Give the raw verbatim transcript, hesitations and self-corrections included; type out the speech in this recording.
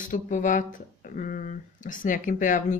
Postupovat mm, s nějakým právníkem.